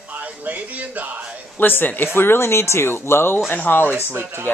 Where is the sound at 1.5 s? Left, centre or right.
Left.